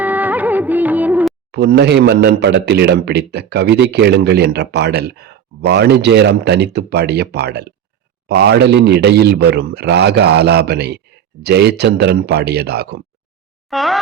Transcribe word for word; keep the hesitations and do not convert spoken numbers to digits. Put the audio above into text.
புன்னகை மன்னன் படத்தில் இடம் பிடித்த கவிதை கேளுங்கள் என்ற பாடல் வாணி ஜெயராம் தனித்து பாடிய பாடல். பாடலின் இடையில் வரும் ராக ஆலாபனை ஜெயச்சந்திரன் பாடியதாகும்.